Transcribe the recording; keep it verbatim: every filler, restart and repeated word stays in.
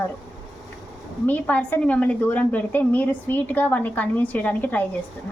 మీ person మిమ్మల్ని దూరం పెడితే మీరు స్వీట్గా వారిని కన్విన్స్ చేయడానికి ట్రై చేస్తున్నారు.